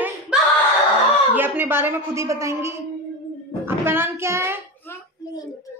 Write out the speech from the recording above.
ये अपने बारे में खुद ही बताएंगी। आपका नाम क्या है?